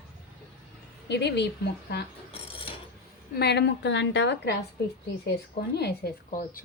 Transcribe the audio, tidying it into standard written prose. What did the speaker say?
ఇది వీపు ముక్క. మెడ ముక్కలు అంటావా క్రాస్ పీస్ తీసేసుకొని వేసేసుకోవచ్చు.